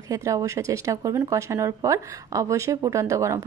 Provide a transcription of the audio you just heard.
ক্ষেত্রে অবশ্যই চেষ্টা করবেন কষানোর পর অবশ্যই ফুটন্ত গরম।